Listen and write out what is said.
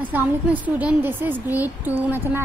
Assalamualaikum student, this is grade 2 mathematics.